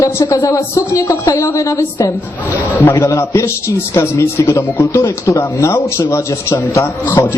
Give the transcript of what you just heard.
Przekazała suknie koktajlowe na występ. Magdalena Pierścińska z Miejskiego Domu Kultury, która nauczyła dziewczęta chodzić.